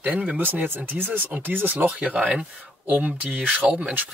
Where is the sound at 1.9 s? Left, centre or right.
Right.